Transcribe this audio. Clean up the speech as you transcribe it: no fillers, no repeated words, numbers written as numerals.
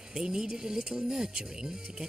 They needed a little nurturing to get